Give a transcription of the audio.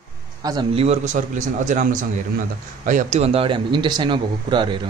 आज हामी लिभरको सर्कुलेसन अझै राम्रोसँग हेरौँ न त है। अब त्योभन्दा अगाडि हामी इन्टेस्टाइनमा भएको कुराहरू हेरौँ।